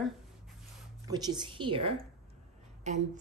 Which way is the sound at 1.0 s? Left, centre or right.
Centre.